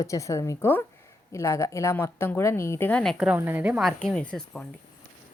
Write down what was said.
వచ్చేస్తుంది మీకు. ఇలాగా ఇలా మొత్తం కూడా నీట్గా నెక్ రౌండ్ అనేది మార్కింగ్ వేసేసుకోండి.